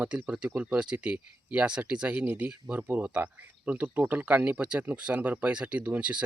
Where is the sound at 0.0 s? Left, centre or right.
Centre.